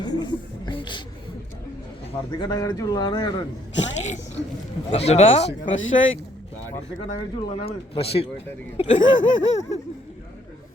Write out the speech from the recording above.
ചേട്ടാ, fresh. Fresh.